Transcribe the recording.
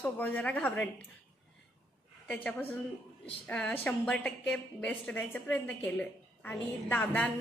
स्वभाव जरा घाबरट, त्याच्यापासून 100% बेस्ट द्यायचा प्रयत्न केलं आणि दादांना.